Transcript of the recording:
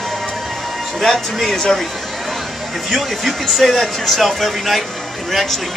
So that to me is everything. If you could say that to yourself every night and actually